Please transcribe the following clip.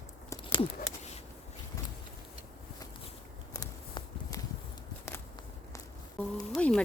โอ้ย มา